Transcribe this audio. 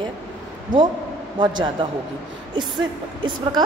है वो बहुत ज़्यादा होगी। इससे इस प्रकार।